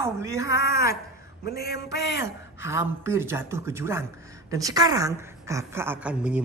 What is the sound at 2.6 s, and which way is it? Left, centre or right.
A woman's voice, centre.